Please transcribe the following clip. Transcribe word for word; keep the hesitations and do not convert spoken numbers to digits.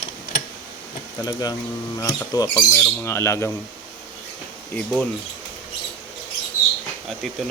Talagang nakakatuwa pag mayroong mga alagang ibon. At ito.